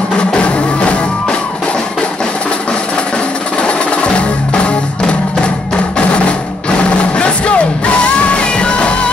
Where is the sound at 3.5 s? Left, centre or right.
Left.